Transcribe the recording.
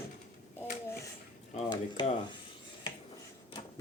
Evet. Harika.